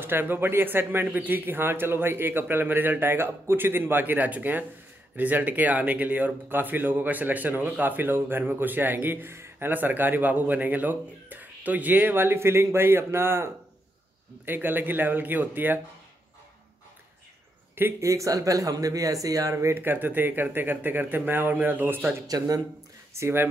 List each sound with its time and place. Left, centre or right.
0.0 s speech: right
18.0 s speech: right
19.7 s speech: right
22.3 s speech: right
23.1 s speech: right